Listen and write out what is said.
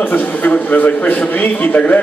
То, что мы привыкли назвать Fashion Week и так далее.